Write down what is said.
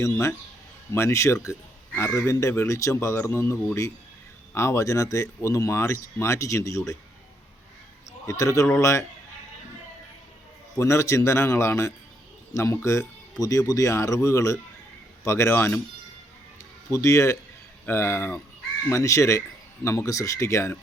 മനുഷ്യർക്ക് അറിവിന്റെ വെളിച്ചം പകർന്നെന്നു കൂടി ആ വചനത്തെ ഒന്ന് മാറ്റി ചിന്തിച്ചൂടെ? ഇത്തരത്തിലുള്ള പുനർചിന്തനങ്ങളാണ് നമുക്ക് പുതിയ പുതിയ അറിവുകൾ പകരാനും പുതിയ മനുഷ്യരെ നമുക്ക് സൃഷ്ടിക്കാനും.